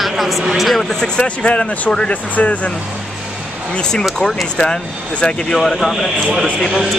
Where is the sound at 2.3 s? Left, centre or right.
Left.